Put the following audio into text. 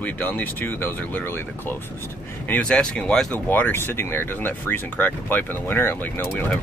We've done these two, those are literally the closest. And he was asking, why is the water sitting there? Doesn't that freeze and crack the pipe in the winter? I'm like, no, we don't have a